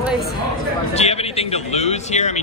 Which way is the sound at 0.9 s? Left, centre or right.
Centre.